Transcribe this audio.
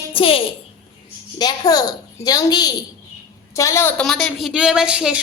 দেখো জঙ্গি, চলো তোমাদের ভিডিও এবার শেষ।